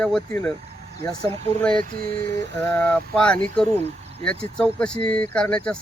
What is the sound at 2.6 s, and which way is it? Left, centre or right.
Speech, centre.